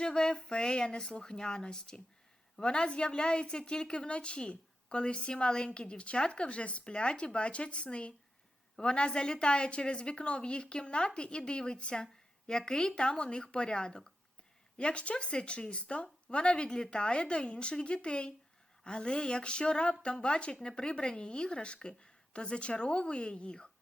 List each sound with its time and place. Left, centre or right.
0.0 s a woman's voice: left